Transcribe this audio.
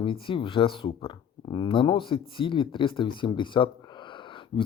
Камінців вже супер. Наносить цілі 380.